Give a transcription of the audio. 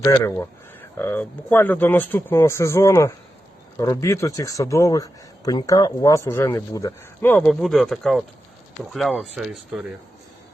Дерево. Буквально до наступного сезону робіт оцих садових пенька у вас вже не буде. Ну або буде отака от трухлява вся історія.